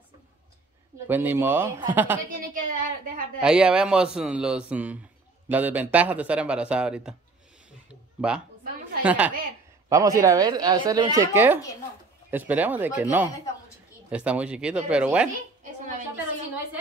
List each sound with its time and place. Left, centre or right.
1.0 s speech: centre
2.5 s speech: right
3.3 s speech: centre
7.9 s a sound: centre
9.0 s speech: centre